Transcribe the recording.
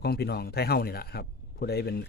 ของพี่น้องไทเฮานี่แหละครับ ผู้ใดเป็น